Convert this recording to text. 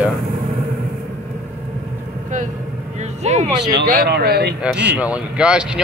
Yeah. Because your zoom on your GoPro. That already? That's smelling. Guys, can